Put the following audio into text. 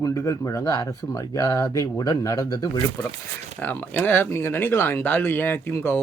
குண்டுகள் முழங்க அரசு மரியாதை உடன் நடந்தது விழுப்புரம். ஆமாம், ஏங்க நீங்கள் நினைக்கலாம் இந்த ஆள் ஏன் திமுக.